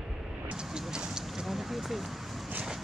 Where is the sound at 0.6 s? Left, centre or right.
Centre.